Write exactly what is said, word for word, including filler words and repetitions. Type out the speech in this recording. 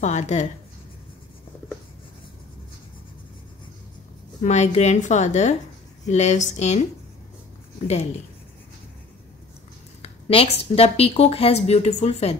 Father. My grandfather lives in Delhi. Next, the peacock has beautiful feathers.